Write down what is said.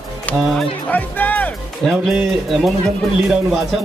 यहाँहरूले मनोरञ्जन पनि लिइरहनु भएको छ।